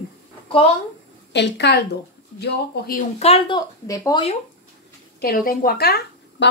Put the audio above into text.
Con el caldo. Yo cogí un caldo de pollo que lo tengo acá.